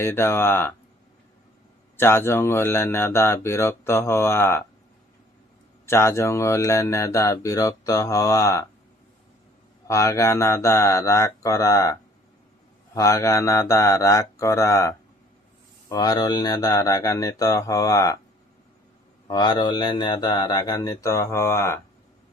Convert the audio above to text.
দেওয়া। চাজং নেদা বিরক্ত হওয়া। চাজং নেদা বিরক্ত হওয়া। হোয়াগা নাদা রাগ করা। হোয়াগা নাদা রাগ করা। হোয়ারুল নেদা রাগান্বিত হওয়া। হোয়ারুল নেদা রাগান্বিত হওয়া।